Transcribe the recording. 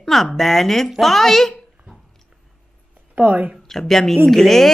Va bene, poi? Poi abbiamo inglese.